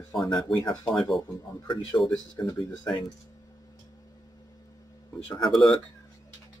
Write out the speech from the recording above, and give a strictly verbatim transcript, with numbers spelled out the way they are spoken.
Find that. We have five of them. I'm pretty sure this is gonna be the thing. We shall have a look.